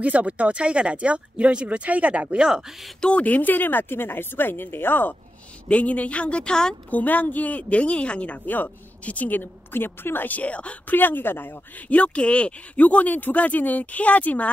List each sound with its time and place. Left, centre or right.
0.0 s speech: right
2.3 s speech: centre
3.0 s speech: left
5.7 s a woman's voice: left
6.9 s speech: left
8.5 s speech: left
11.0 s speech: left
11.9 s speech: left